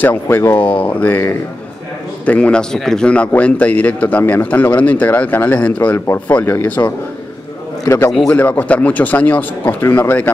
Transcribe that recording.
Sea un juego de tengo una suscripción, una cuenta y directo también. No están logrando integrar canales dentro del portfolio y eso creo que a Google le va a costar muchos años construir una red de canales.